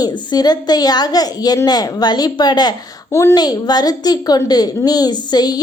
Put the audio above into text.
சிரத்தையாக என்ன வழிபட உன்னை வருத்தி கொண்டு நீ செய்யும்.